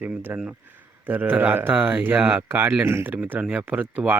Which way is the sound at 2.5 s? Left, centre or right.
Right.